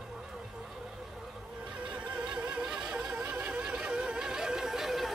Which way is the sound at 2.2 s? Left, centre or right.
Right.